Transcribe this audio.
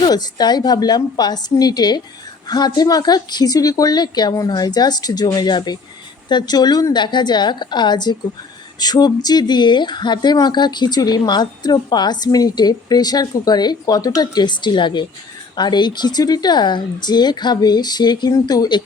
রোজ, তাই ভাবলাম 5 মিনিটে হাতে মাখা খিচুড়ি করলে কেমন হয়, জাস্ট জমে যাবে। তা চলুন দেখা যাক আজ সবজি দিয়ে হাতে মাখা খিচুড়ি মাত্র 5 মিনিটে প্রেশার কুকারে কতটা টেস্টি লাগে। আর এই খিচুড়িটা যে খাবে সে কিন্তু।